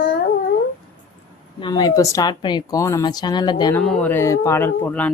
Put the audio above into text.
நம்ம இப்போ ஸ்டார்ட் பண்ணியிருக்கோம். நம்ம சேனலில் தினமும் ஒரு பாடல் போடலான்னு.